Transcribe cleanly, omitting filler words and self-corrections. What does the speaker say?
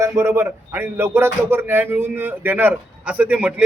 बरोबर आणि लवकरात लवकर न्याय मिळवून देणार असं ते म्हटले.